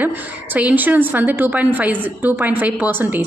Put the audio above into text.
So insurance வந்து 2.5%.